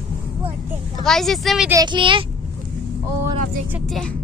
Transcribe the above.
तो गाइस इसने भी देख लिए और आप देख सकते हैं।